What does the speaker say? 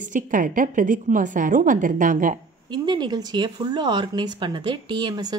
District collector Pradeepkumar சாரும் வந்திருந்தாங்க. இந்த நிகழ்ச்சியை ஃபுல்லாக ஆர்கனைஸ் பண்ணது டிஎம்எஸ்எஸ்.